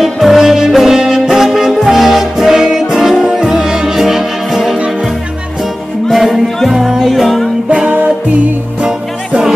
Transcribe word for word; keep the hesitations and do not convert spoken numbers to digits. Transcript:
Birthday, happy birthday to you. Maligayang bati.